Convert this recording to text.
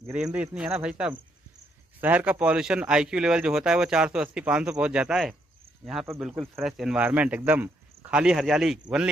Greenery इतनी है ना भाई साहब, शहर का pollution IQ level जो होता है वो 480-500 पहुंच जाता है। यहाँ पर बिल्कुल फ्रेश एनवायरनमेंट, एकदम खाली हरियाली, वनली।